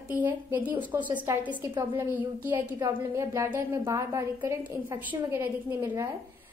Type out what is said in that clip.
है। यदि उसको सिस्टाइटिस की प्रॉब्लम या यूटीआई की प्रॉब्लम या ब्लैडर में बार बार रिकरेंट इन्फेक्शन वगैरह देखने मिल रहा है।